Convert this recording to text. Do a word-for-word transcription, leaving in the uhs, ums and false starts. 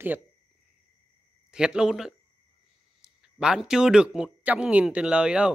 Thiệt. Thiệt luôn đó. Bán chưa được một trăm nghìn tiền lời đâu.